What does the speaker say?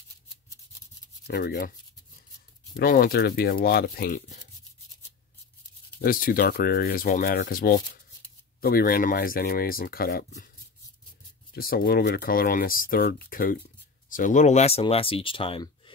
There we go. We don't want there to be a lot of paint. Those two darker areas won't matter because they'll be randomized anyways and cut up. Just a little bit of color on this third coat. So a little less and less each time.